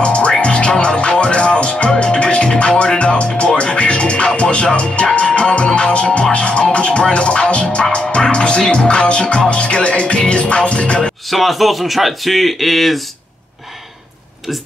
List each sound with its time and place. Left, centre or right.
0.0 s music: left
11.2 s speech: centre